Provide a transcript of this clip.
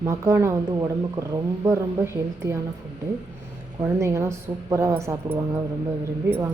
மக்கானா வந்து உடம்புக்கு ரொம்ப ரொம்ப ஹெல்த்தியான ஃபுட்டு. குழந்தைங்கள்லாம் சூப்பராக சாப்பிடுவாங்க, ரொம்ப விரும்பி.